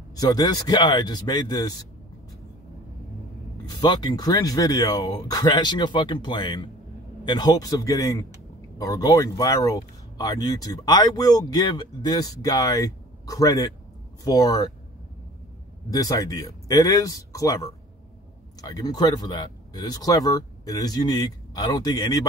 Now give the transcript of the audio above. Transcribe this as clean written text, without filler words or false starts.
So this guy just made this fucking cringe video crashing a fucking plane in hopes of getting or going viral on YouTube. I will give this guy credit for this idea. It is clever. I give him credit for that. It is clever. It is unique. I don't think anybody